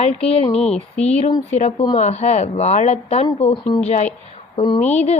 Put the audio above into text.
வாழ்க்கையில் நீ சீரும் சிறப்புமாக வாழத்தான் போகின்றாய். உன் மீது.